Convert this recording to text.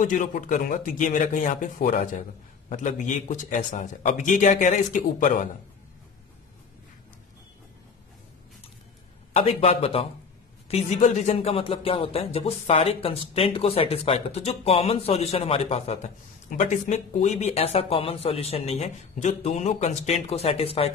0 put करूंगा तो ये मेरा कहीं यहाँ पे 4 आ जाएगा, मतलब ये कुछ ऐसा आ जाएगा। अब ये क्या कह रहा है, इसके ऊपर वाला। अब एक बात बताओ, फिजिबल रीजन का मतलब क्या होता है, जब वो सारे कंस्ट्रेंट को सेटिस्फाई करता है, तो जो कॉमन सॉल्यूशन हमारे पास आता है, बट इसमें कोई भी ऐसा कॉमन सॉल्यूशन नहीं है जो दोनों कंस्ट्रेंट को सेटिस्फाई।